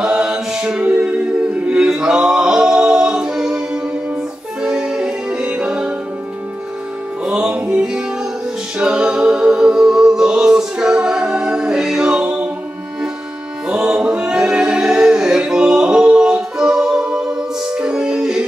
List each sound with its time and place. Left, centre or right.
0.0 s a capella: centre
4.6 s music: centre
7.2 s music: centre
13.7 s music: centre
13.9 s singing: centre